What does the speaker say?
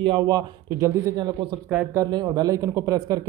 किया हुआ तो जल्दी से चैनल को सब्सक्राइब कर लें और बेल आइकन को प्रेस करके।